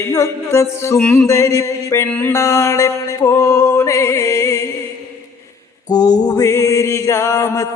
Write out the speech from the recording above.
ഒത്ത സുന്ദരി പെണ്ണാളെ പോലെ കൂവേരി ഗ്രാമ.